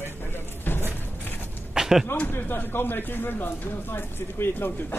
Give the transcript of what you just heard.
Långt ut där så kommer det kulor ibland. Det är en sniper sitter skitlångt ut.